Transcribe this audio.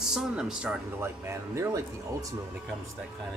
Sunn I'm starting to like, man, and they're like the ultimate when it comes to that kind of